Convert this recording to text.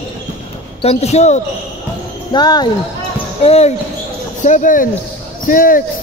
10 to shoot. 9, 8, 7, 6.